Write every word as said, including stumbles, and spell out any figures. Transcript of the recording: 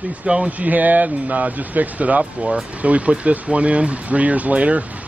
Stone she had and uh, just fixed it up for her. So we put this one in three years later.